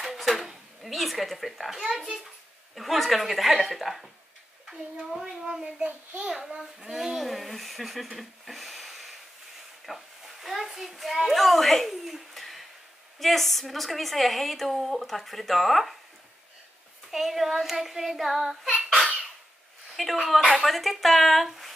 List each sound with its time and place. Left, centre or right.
0.0 s a child's voice: centre
2.7 s a woman's voice: centre; by 6.2 s right
6.2 s a child's voice: centre
17.1 s a woman's voice: centre
20.0 s a woman's voice: centre